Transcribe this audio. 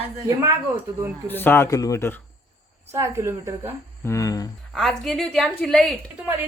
हे माग होतं 2 kilometre. 6 kilometre. 6 kilometre का? हम्म. आज गेली होती आमची लाईट. तुम्हाला.